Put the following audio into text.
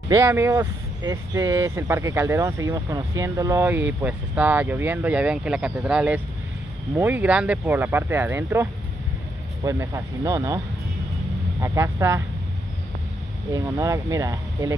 Bien amigos, este es el Parque Calderón, seguimos conociéndolo y pues está lloviendo. Ya ven que la catedral es muy grande por la parte de adentro. Pues me fascinó, ¿no? Acá está en honor a, mira, el